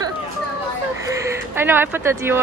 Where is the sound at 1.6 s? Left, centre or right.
Centre.